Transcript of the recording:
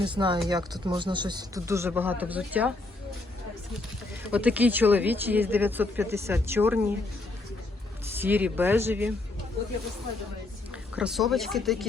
Не знаю, як тут можна щось. Тут дуже багато взуття. Отакі чоловічі є 950, чорні, сірі, бежеві. Кросовочки такі.